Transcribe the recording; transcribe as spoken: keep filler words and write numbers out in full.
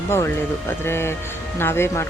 ಒಳ್ಳೆಯದು. ಆದರೆ ನಾವೇ.